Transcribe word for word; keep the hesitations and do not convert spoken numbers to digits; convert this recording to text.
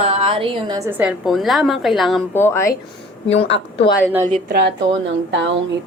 Maaari yung nasa cellphone lamang, kailangan po ay yung aktwal na litrato ng taong ito.